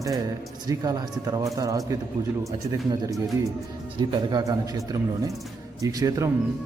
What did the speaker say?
అంటే శ్రీకాళహస్తి తర్వాత రాహుకేతు పూజలు అత్యధికంగా జరిగేది శ్రీ పెదకాకాని క్షేత్రంలోనే. ఈ క్షేత్రం